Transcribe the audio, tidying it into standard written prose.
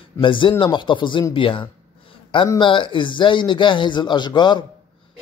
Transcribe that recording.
ما زلنا محتفظين بيها. أما إزاي نجهز الأشجار؟